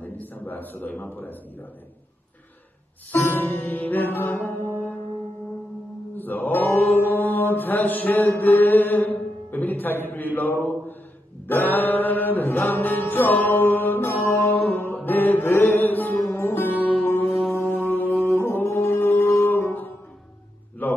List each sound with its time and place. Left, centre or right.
0.0 s a man's voice: left
3.1 s music: left
6.1 s mantra: left
11.4 s music: left
17.1 s music: left
20.8 s a sound: left